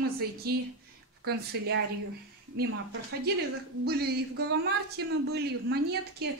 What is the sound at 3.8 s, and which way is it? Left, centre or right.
A woman's voice, right.